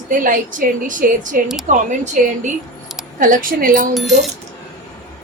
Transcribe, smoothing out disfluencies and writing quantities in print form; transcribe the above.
Like చేయండి, share చేయండి, comment చేయండి కలెక్షన్ ఎలా ఉందో.